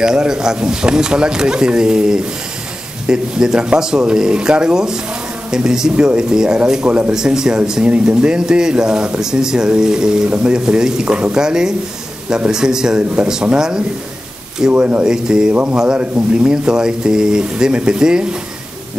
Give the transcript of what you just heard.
A dar comienzo al acto de traspaso de cargos. En principio, agradezco la presencia del señor Intendente, la presencia de los medios periodísticos locales, la presencia del personal. Y bueno, vamos a dar cumplimiento a este DMPT.